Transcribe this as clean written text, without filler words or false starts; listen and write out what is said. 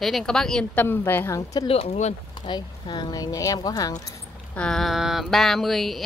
Đấy nên các bác yên tâm về hàng chất lượng luôn. Đây, hàng này nhà em có hàng 30.